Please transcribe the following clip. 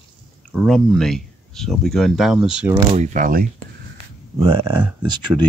Rhymney. So I'll be going down the Serowe Valley there. This